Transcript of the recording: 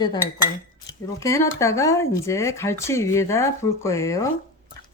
할 거예요. 이렇게 해놨다가 이제 갈치 위에다 부을 거예요.